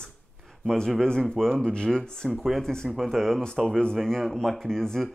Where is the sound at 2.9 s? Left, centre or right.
Centre.